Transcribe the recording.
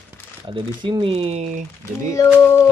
Ada di sini. Jadi